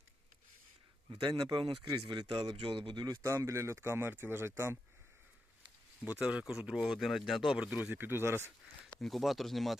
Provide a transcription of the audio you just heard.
Вдень, напевно, скрізь вилітали бджоли, бо дивлюсь, там біля льотка мертві лежать там. Бо це вже, кажу, друга година дня. Добре, друзі, піду зараз інкубатор знімати.